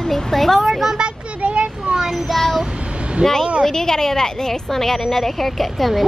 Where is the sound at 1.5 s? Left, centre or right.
Right.